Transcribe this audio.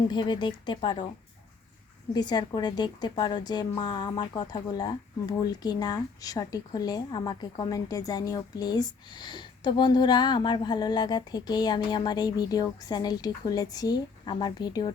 ভেবে দেখতে পারো, বিচার করে দেখতে পারো যে মা আমার কথাগুলা ভুল কি না, সঠিক হলে আমাকে কমেন্টে জানিও প্লিজ। তো বন্ধুরা, আমার ভালো লাগা থেকেই আমি আমার এই ভিডিও চ্যানেলটি খুলেছি। আমার ভিডিও।